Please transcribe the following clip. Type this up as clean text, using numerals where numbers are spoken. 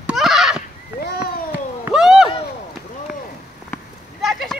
Wow! Bravo! Bravo! Bir dakika.